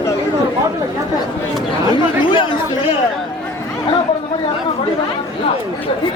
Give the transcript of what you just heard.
ஒரு பாட்டில கேட்டு. ஏன்னா இந்த மாதிரி யாருன்னா வழி.